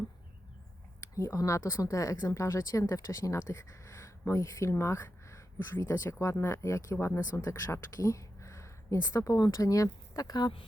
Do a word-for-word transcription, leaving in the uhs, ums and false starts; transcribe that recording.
I ona, to są te egzemplarze cięte wcześniej na tych moich filmach. Już widać, jak ładne, jakie ładne są te krzaczki. Więc to połączenie, taka